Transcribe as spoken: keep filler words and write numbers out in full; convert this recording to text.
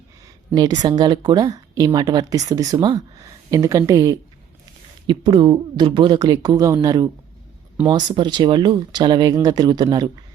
నేటి సంఘాలకు కూడా ఈ మాట వర్తిస్తుంది సుమా. ఎందుకంటే ఇప్పుడు దుర్బోధకులు ఎక్కువగా ఉన్నారు, మోసపరిచే వాళ్ళు చాలా వేగంగా తిరుగుతున్నారు.